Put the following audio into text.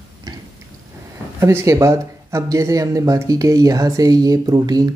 अब इसके बाद अब जैसे हमने बात की कि यहाँ से ये प्रोटीन।